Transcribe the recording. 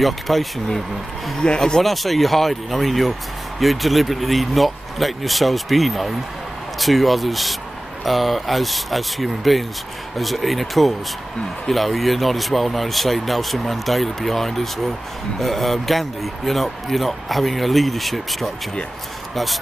The occupation movement. Yeah, and when I say you're hiding, I mean you're deliberately not letting yourselves be known to others as human beings, as in a cause. You know, you're not as well known as, say, Nelson Mandela behind us or Gandhi. You're not having a leadership structure. Yeah. That's